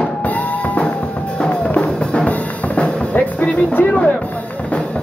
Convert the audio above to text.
Экспериментируем.